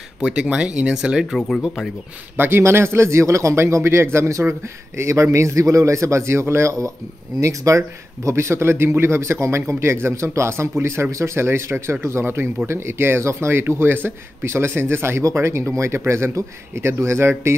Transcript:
প্ৰত্যেক মাহে in hand salary draw কৰিব পাৰিব। বাকী ইমানে আছিলে। যিসকলে কম্বাইন কম্পিটিটিভ এক্সামিনেশ্যনৰ এইবাৰ মেইনছ দিবলৈ ওলাইছে বা যিসকলে নেক্সট বাৰ ভৱিষ্যতলৈ দিম বুলি ভাবিছে combine competitive examination, তো আছাম পুলিচ ছাৰ্ভিচৰ চেলাৰী ষ্ট্ৰাকচাৰটো জনাটো ইম্পৰ্টেণ্ট। এতিয়া এজ অফ নাও এইটো হৈ আছে, পিছলৈ চেঞ্জেছ আহিব পাৰে, কিন্তু মই এতিয়া প্ৰেজেণ্টটো এতিয়া 2023।